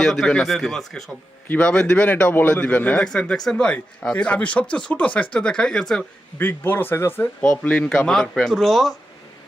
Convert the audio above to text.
দিয়ে দিবেন আজকে। আজকে সব। কিভাবে দিবেন এটাও বলে দিবেন। হ্যাঁ। দেখছেন দেখছেন ভাই, এর আমি সবচেয়ে ছোট সাইজটা দেখাই, এর চেয়ে বিগ বড় সাইজ আছে। পপলিন কাপড়ের প্যান্ট। মাত্র।